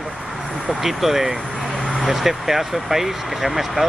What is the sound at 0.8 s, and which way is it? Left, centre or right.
Speech, centre.